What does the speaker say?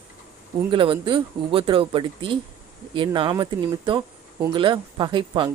உங்களை வந்து உபத்திரவப்படுத்தி என் நாமத்து நிமித்தம் உங்களை பகைப்பாங்க.